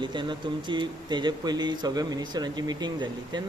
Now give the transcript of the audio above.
तेन्ना तुमची तेजे पयलीं सगळ्या मिनिस्टरांची मिटींग जाल्ली तेन्ना.